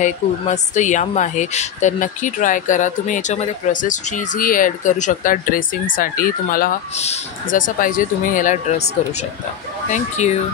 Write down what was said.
खूप मस्त यम आहे, तर नक्की ट्राय करा. तुम्ही याच्यामध्ये प्रोसेस चीजही ॲड करू शकता ड्रेसिंगसाठी. तुम्हाला जसं पाहिजे तुम्ही ह्याला ड्रेस करू शकता. Thank you.